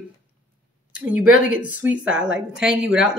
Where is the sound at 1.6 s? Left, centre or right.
Centre.